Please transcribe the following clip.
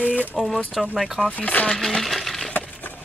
Almost done with my coffee, sadly.